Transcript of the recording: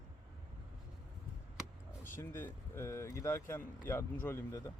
Şimdi giderken yardımcı olayım dedim.